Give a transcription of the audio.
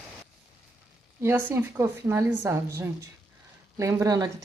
E assim ficou finalizado, gente. Lembrando que